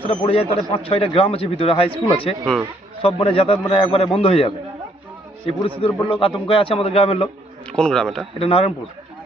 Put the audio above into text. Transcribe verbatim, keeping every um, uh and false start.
রাস্তাটা পড়ে যায় তাহলে পাঁচ ছয়টা গ্রাম আছে ভিতরে, হাই স্কুল আছে, হুম সব মানে যাতায়াত মানে একবারে বন্ধ হয়ে যাবে। এই পরিস্থিতির উপর লোক আতঙ্কে আছে আমাদের গ্রামের লোক। কোন গ্রাম এটা? এটা নারায়ণপুর।